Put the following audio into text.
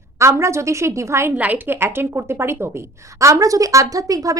আমরা যদি সেই ডিভাইন লাইটকে অ্যাটেন্ড করতে পারি তবেই। আমরা যদি আধ্যাত্মিকভাবে।